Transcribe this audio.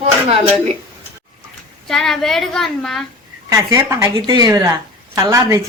పూర్ణాలని. చాలా వేడిగా ఉందమ్మా. కాసేపు ఆగితే ఏమిరా, చల్లారి.